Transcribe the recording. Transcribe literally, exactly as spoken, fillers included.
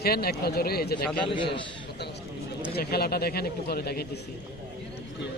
দেখেন এক নজরে, এই যে দেখেন, আচ্ছা খেলাটা দেখেন, একটু পরে দেখাইতেছি।